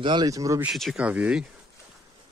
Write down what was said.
Dalej tym robi się ciekawiej.